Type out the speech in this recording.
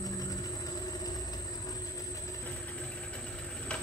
(no speech)